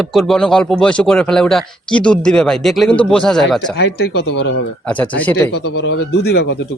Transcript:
করবে, অনেক অল্প বয়সে করে ফেলে, ওটা কি দুধ দিবে ভাই? দেখলে কিন্তু বোঝা যায় বাচ্চা। হাইটটাই কত বড় হবে। আচ্ছা আচ্ছা, সেটাই। কত বড় হবে, দুধই বা কতটুকু।